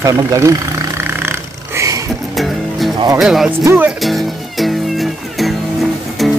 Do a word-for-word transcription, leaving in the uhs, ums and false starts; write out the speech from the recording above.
Sarap mag-jogging. Okay, let's do it!